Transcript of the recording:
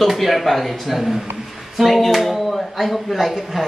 Itong PR package na. So, Thank you. I hope you like it, ha?